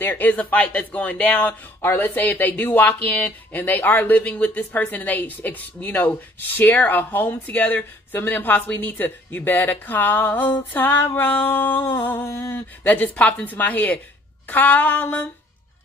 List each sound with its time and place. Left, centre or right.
0.0 s speech: left
1.8 s speech: left
11.1 s a sound: left
12.8 s speech: left